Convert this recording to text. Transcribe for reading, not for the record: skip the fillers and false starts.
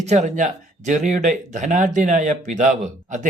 തിരിച്ചറിഞ്ഞ ജെറിയുടെ ധനാഢ്യനായ പിതാവ്.